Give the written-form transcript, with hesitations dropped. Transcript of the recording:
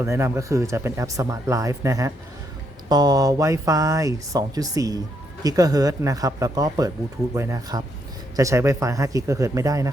แนะนำก็คือจะเป็นแอป Smart Life นะฮะ ต่อ Wi-Fi 2.4 GHz นะครับ แล้วก็เปิดบลูทูธไว้นะครับ จะใช้ Wi-Fi 5 GHz ไม่ได้นะ